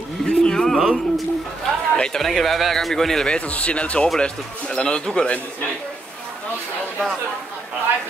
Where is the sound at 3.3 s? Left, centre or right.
Left.